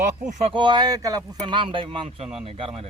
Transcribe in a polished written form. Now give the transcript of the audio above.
পুষ্পা কয় কেলা পুষ্পা নামটাই মানছ মানে গার মারে।